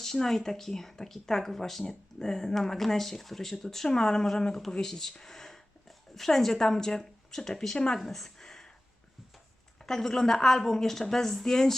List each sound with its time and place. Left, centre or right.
0.0 s speech: centre
7.9 s a sound: centre
9.8 s speech: centre